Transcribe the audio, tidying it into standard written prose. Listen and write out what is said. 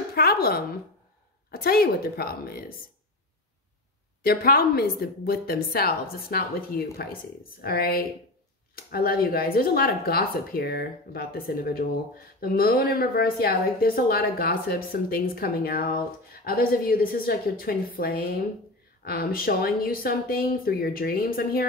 Problem? I'll tell you what their problem is. Their problem is with themselves. It's not with you, Pisces. All right? I love you guys. There's a lot of gossip here about this individual. The moon in reverse, yeah, like there's a lot of gossip, some things coming out. Others of you, this is like your twin flame showing you something through your dreams. I'm hearing.